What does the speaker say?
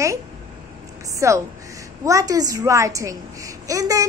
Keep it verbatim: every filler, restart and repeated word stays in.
So, what is writing? In the